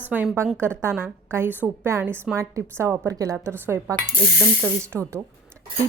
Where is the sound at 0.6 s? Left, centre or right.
Right.